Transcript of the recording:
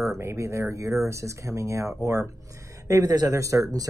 Or maybe their uterus is coming out, or maybe there's other certain